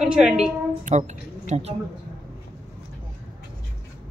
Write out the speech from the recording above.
ఉంచండి. Okay, thank you.